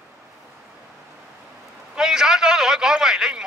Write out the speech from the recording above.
共產黨同佢講：喂，你唔